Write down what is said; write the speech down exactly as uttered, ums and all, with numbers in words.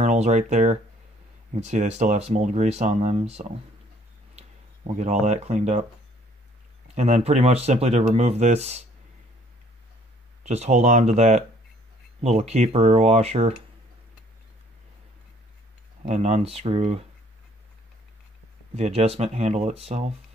Internals right there. You can see they still have some old grease on them, so we'll get all that cleaned up. And then pretty much simply to remove this, just hold on to that little keeper washer and unscrew the adjustment handle itself.